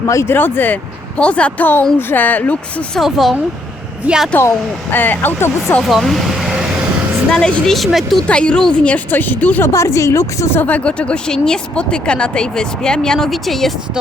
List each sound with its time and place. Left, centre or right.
0.1 s speech: left
0.3 s a woman's voice: left
1.2 s a woman's voice: centre
3.0 s speech: centre
4.4 s speech: left
5.8 s speech: centre
7.3 s speech: centre
8.3 s a woman's voice: centre
9.6 s speech: left
10.6 s speech: left; by 13.7 s centre